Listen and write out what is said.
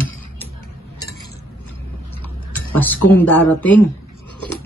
Paskong darating.